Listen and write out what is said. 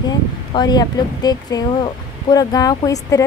और ये आप लोग देख रहे हो पूरा गांव को इस तरह।